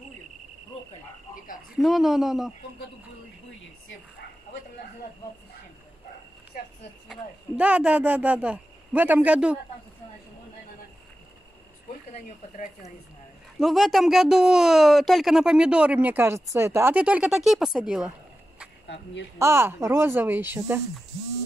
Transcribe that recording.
Брокколи или как? Ну. В том году были все. А в этом она взяла 20 с чем-то. Вся зацвела. Да. В этом году. Там зацвела, еще, наверное, она сколько на нее потратила, не знаю. Ну, в этом году только на помидоры, мне кажется, это. А ты только такие посадила? Как нет? А, розовые еще, да?